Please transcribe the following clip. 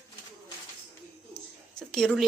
Це такий рулет.